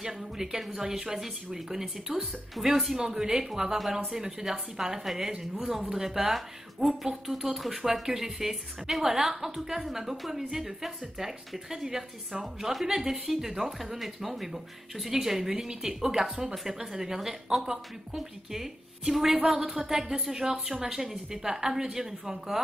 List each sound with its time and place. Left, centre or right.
0.0 s speech: centre